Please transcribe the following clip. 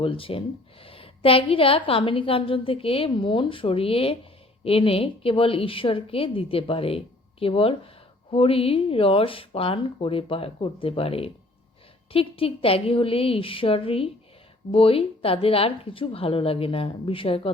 বলছেন, ত্যাগীরা কামিনী কাঞ্চন থেকে মন সরিয়ে এনে কেবল ঈশ্বরকে দিতে পারে, কেবল হরি রস পান করতে পারে। ঠিক ঠিক ত্যাগী হলে ঈশ্বরই বই তাদের আর কিছু ভালো লাগে না। বিষয়।